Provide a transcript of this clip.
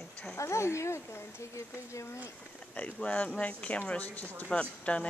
I thought you were going to take a picture of me. Well, my camera's just about done.